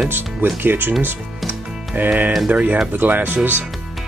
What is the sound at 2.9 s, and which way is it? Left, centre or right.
Speech, right.